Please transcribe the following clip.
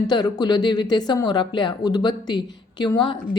नंतर कुलदेवतेसमोर आपल्या उदबत्ती किंवा.